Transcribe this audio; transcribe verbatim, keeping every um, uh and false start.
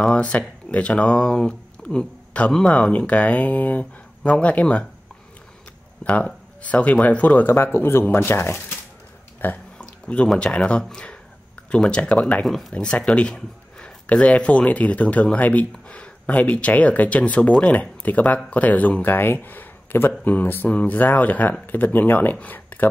Nó sạch, để cho nó thấm vào những cái ngóc ngách ấy mà. Đó, sau khi một hai phút rồi các bác cũng dùng bàn chải. Đây, cũng dùng bàn chải nó thôi. Dùng bàn chải các bác đánh, đánh sạch nó đi. Cái dây iPhone ấy thì thường thường nó hay bị nó hay bị cháy ở cái chân số bốn này này, thì các bác có thể dùng cái cái vật dao chẳng hạn, cái vật nhọn nhọn ấy, thì các